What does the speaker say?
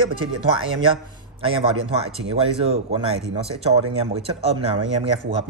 Ở trên điện thoại anh em nhé. Anh em vào điện thoại chỉnh cái equalizer của con này thì nó sẽ cho anh em một cái chất âm nào anh em nghe phù hợp.